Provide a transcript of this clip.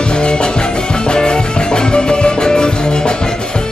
(no speech)